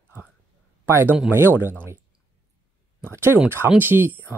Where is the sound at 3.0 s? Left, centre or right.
Right.